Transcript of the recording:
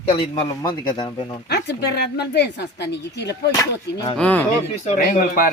Kalit malum mandi kata benon. Acha berad mal ben sastani gi tila poi soti ni.